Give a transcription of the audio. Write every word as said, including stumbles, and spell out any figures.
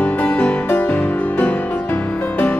(no speech)